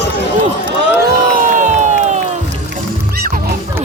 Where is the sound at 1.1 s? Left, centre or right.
Right.